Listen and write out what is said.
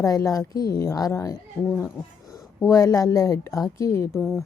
ಎಲ್ಲ ಹಾಕಿ, ಹಾರ ಹೂವು ಎಲ್ಲ ಅಲ್ಲೇ ಹಾಕಿ.